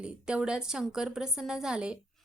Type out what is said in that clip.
तेवढ्यात शंकर प्रसन्न झाले.